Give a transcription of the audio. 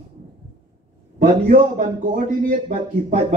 Ban ïoh ban coordinate bad ki paidbah.